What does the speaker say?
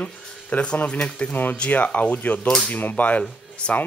Telefonul vine cu tehnologia audio Dolby Mobile Sound.